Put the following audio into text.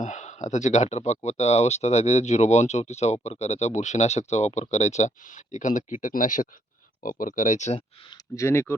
आता जे घाटर पाकवता अवस्था आहे त्याच्यात 05234चा वापर करायचा, बुरशीनाशकचा वापर करायचा, एखादं कीटकनाशक वापर करायचं, जेणेकरून.